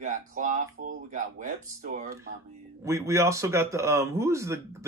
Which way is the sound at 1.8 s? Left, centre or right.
Right.